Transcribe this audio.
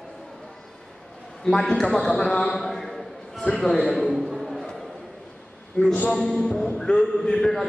Madi Kaba Kamara, Cellou Dalein. Nous sommes pour le libéralisme.